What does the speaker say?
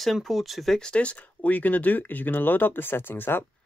Simple to fix this. All you're going to do is you're going to load up the settings app.